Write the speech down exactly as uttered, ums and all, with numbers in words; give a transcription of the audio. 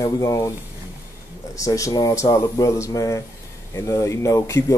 We gonna say shalom to all the brothers, man. And, uh, you know, keep your